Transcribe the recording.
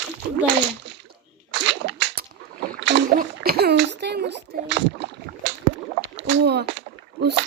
Куди я? Устаємо, устаємо. О,